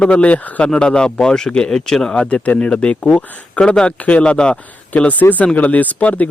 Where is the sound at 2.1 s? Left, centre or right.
Left.